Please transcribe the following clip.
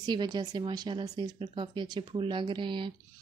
इसी वजह से माशाल्लाह से इस पर काफ़ी अच्छे फूल लग रहे हैं।